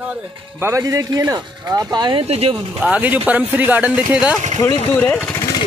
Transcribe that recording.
बाबा जी देखिए ना, आप आए हैं तो जो आगे जो परमश्री गार्डन दिखेगा थोड़ी दूर है।